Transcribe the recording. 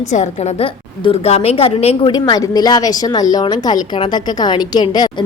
ചേർക്കണത്. ദുർഗാമ്മയും കരുണയും കൂടി മരുന്നിൽ ആ വിഷം നല്ലോണം കലക്കണതൊക്കെ കാണിക്കുന്നുണ്ട്.